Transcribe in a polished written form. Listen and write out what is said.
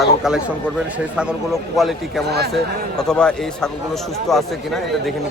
ছাগল কালেকশন করবেন, সেই ছাগলগুলো কোয়ালিটি কেমন আছে অথবা এই ছাগলগুলো সুস্থ আছে কিনা এটা দেখে।